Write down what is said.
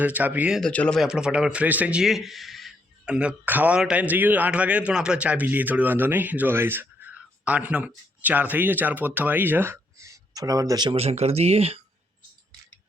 ચા પીએ. તો ચલો ભાઈ, આપણે ફટાફટ ફ્રેશ થઈ જઈએ અને ખાવાનો ટાઈમ થઈ ગયો 8 વાગે, પણ આપણે ચા પી લઈએ થોડી, વાંધો નહીં. જો ગાઈસ, 8:04 થઈ છે, 4:05 થવા આવી છે. ફટાફટ દર્શન બર્શન કરી દઈએ.